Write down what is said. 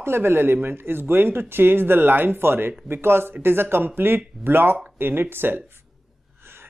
Level element is going to change the line for it because it is a complete block in itself.